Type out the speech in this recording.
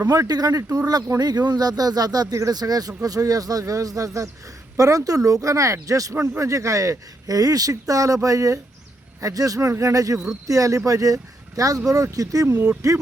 Normal ठिकाणी टूरला कोणी घेऊन जातात, तिकडे सगळ्या सुखसोयी असतात, व्यवस्था असतात, परंतु लोकांना ॲडजस्टमेंट म्हणजे काय आहे हेही शिकता आलं पाहिजे. ॲडजस्टमेंट करण्याची वृत्ती आली पाहिजे. त्याचबरोबर किती मोठी.